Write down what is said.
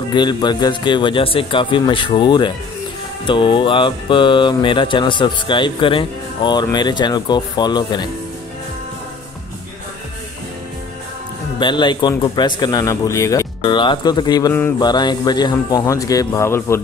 Grill burgers के वजह से काफ़ी मशहूर है। तो आप मेरा चैनल सब्सक्राइब करें और मेरे चैनल को फॉलो करें, बेल आइकॉन को प्रेस करना ना भूलिएगा। रात को तकरीबन 12-1 बजे हम पहुंच गए बहावलपुर।